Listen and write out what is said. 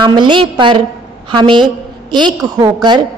मामले पर हमें एक होकर।